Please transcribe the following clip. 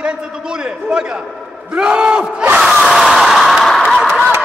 Ręce do góry, uwaga! Draft!